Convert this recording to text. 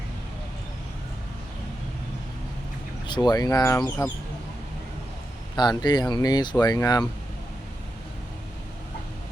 สวยงามครับ สถานที่แห่งนี้สวยงาม